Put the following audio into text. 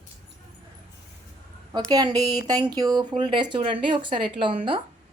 Okay అండి, thank you. Full dress చూడండి ఒకసారి ఎట్లా ఉందో.